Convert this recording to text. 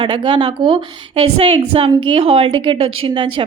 అడగా నాకు ఎస్ఐ ఎగ్జామ్కి hall ticket వచ్చిందని.